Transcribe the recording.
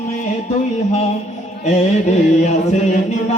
দুই হাত, এডে আছে।